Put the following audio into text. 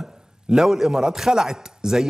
لو الإمارات خلعت زي.